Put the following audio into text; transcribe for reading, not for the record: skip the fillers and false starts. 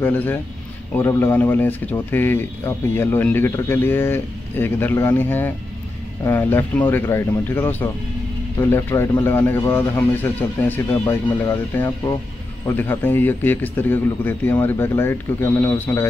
पहले से, और अब लगाने वाले हैं इसकी चौथी आपके येलो इंडिकेटर के लिए। एक इधर लगानी है लेफ़्ट में और एक राइट में, ठीक है दोस्तों। तो लेफ़्ट राइट में लगाने के बाद हम इसे चलते हैं सीधा बाइक में लगा देते हैं आपको और दिखाते हैं ये किस तरीके की लुक देती है हमारी बैक लाइट, क्योंकि हमने उसमें लगाई।